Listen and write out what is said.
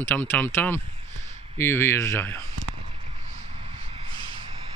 Tam, tam, tam i wyjeżdżają.